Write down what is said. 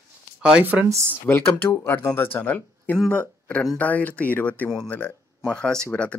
Hi friends, welcome to Adnanda channel. ഇന്ന് 2023 മഹാശിവരാത്രി.